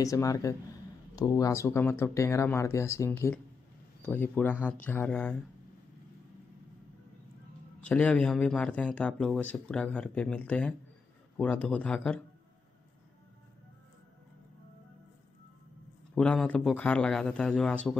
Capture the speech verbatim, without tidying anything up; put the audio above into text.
इसे मार के तो वो आंसू का मतलब टेंगरा मार दिया सिंघिल, तो वही पूरा हाथ झाड़ रहा है। चलिए अभी हम भी मारते हैं तो आप लोगों से पूरा घर पे मिलते हैं, पूरा धो धा कर पूरा मतलब बुखार लगा देता है जो आंसू को।